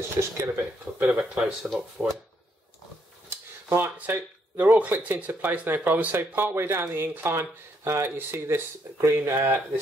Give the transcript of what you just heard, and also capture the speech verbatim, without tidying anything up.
Let's just get a bit, a bit of a closer look for you. Right, so they're all clicked into place, no problem. So partway down the incline, uh, you see this green, uh, this.